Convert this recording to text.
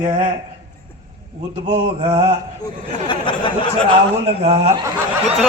ಉದ್ಭವಗ, ಹುಚ್ಚ ರಾಹುಲ್ಗ.